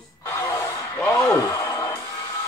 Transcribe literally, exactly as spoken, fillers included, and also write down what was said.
Oh!